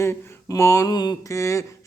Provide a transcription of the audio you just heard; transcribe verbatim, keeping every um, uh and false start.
মনকে।